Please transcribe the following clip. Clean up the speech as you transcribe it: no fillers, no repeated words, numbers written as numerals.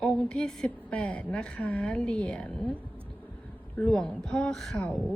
องค์ที่18นะคะ เหรียญ หลวงพ่อเขา